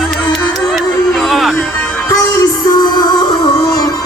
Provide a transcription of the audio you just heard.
ให้สู้